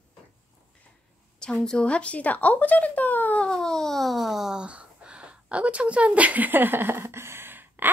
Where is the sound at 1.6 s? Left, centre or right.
Centre; by 3.4 s left.